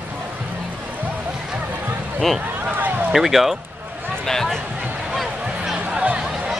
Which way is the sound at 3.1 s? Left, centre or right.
Centre.